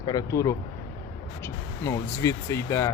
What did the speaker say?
Температуру, ну, звідси йде.